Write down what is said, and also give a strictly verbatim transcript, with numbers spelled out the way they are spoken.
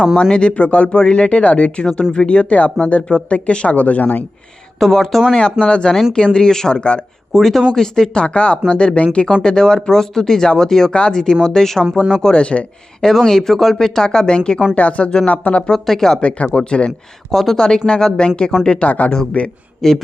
সম্মাননিধি প্রকল্প রিলেটেড আরও একটি নতুন ভিডিওতে আপনাদের প্রত্যেককে স্বাগত জানাই। তো বর্তমানে আপনারা জানেন, কেন্দ্রীয় সরকার কুড়িতম কিস্তির টাকা আপনাদের ব্যাঙ্ক অ্যাকাউন্টে দেওয়ার প্রস্তুতি যাবতীয় কাজ ইতিমধ্যেই সম্পন্ন করেছে এবং এই প্রকল্পের টাকা ব্যাঙ্ক অ্যাকাউন্টে আসার জন্য আপনারা প্রত্যেকে অপেক্ষা করছিলেন, কত তারিখ নাগাদ ব্যাঙ্ক অ্যাকাউন্টে টাকা ঢুকবে। এই।